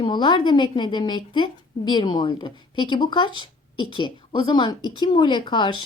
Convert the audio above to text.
Molar demek ne demekti? 1 moldü. Peki bu kaç? 2. O zaman 2 mole karşı